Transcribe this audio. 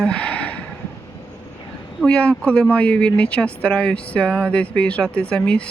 Ну, я, коли маю вільний час, стараюся десь виїжджати за місто.